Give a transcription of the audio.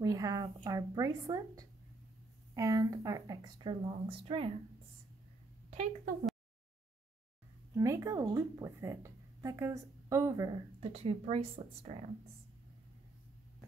We have our bracelet and our extra long strands. Take the one, make a loop with it that goes over the two bracelet strands.